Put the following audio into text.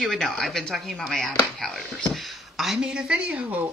You would know, I've been talking about my advent calendars. I made a video.